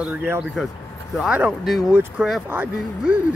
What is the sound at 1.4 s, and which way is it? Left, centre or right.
Speech, centre.